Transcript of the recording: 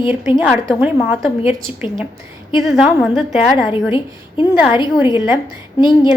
இருப்பீங்க, அடுத்தவங்களையும் மாற்ற முயற்சிப்பீங்க. இதுதான் வந்து தேர்ட் அறிகுறி. இந்த அறிகுறியில் நீங்கள்.